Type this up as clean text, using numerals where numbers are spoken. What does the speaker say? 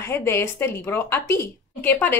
De este libro a ti? ¿Qué parece?